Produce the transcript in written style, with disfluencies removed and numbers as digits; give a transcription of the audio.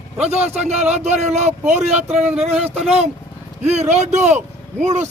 ప్రజా సంఘాల ఆధ్వర్యంలో పోరు యాత్ర నిర్వహిస్తున్నాం. ఈ రోడ్డు 3